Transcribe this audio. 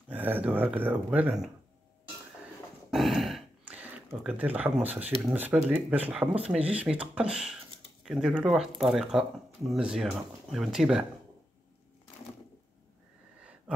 هادو هكذا اولا، وكدير الحمص. هادشي بالنسبة لي باش الحمص ما يجيش ما يتقلش، كنديروا له واحد الطريقة مزيانه. ايوا انتباه.